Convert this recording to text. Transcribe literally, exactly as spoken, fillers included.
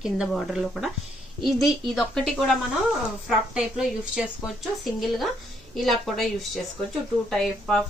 కింద బార్డర్ లో కూడా ఇది ఇదొక్కటి కూడా మనం ఫ్రాక్ టైప్ లో యూస్ చేసుకోవచ్చు, సింగిల్ గా ఇలా కూడా యూస్ చేసుకోవచ్చు. Two type of.